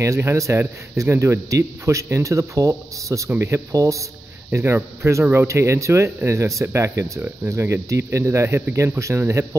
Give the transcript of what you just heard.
Hands behind his head. He's going to do a deep push into the pulse. So it's going to be hip pulse. He's going to prisoner rotate into it, and he's going to sit back into it. And he's going to get deep into that hip again, pushing in the hip.